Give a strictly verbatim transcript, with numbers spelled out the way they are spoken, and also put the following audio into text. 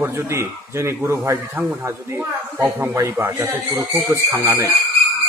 जुदि जोंनि गुरु भाइ बिथांमोनहा जुदि बावफ्लांबायोबा जाहाथे गुरुखौ गोसोखांनानै।